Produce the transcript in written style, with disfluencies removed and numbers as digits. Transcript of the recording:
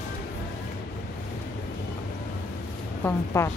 Pangpak.